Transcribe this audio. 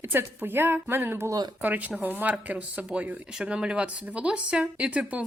І це, типу, я. В мене не було коричневого маркеру з собою, щоб намалювати собі волосся. І, типу,